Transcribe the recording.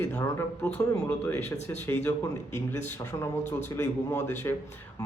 এই ধারণাটা প্রথমে মূলত এসেছে সেই যখন ইংরেজ শাসনামল চলছিল এই উপমহাদেশে।